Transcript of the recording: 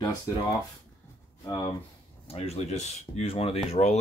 Dust it off. I usually just use one of these rollers.